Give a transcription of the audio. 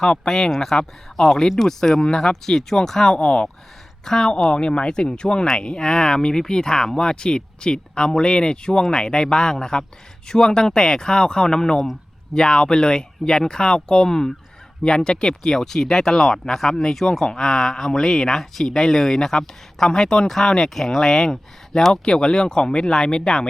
ข้าวแป้งนะครับ ออกฤทธิ์ดูดซึมนะครับ ฉีดช่วงข้าวออก ข้าวออกเนี่ยหมายถึงช่วงไหนมีพี่ๆถามว่าฉีดอาโมเล่ในช่วงไหนได้บ้างนะครับ ช่วงตั้งแต่ข้าวเข้าน้ำนม ยาวไปเลย ยันข้าวก้ม ยันจะเก็บเกี่ยวฉีดได้ตลอดนะครับ ในช่วงของอาโมเล่นะฉีดได้เลยนะครับทำให้ต้นข้าวเนี่ยแข็งแรง แล้วเกี่ยวกับเรื่องของเม็ดลายเม็ดด่าง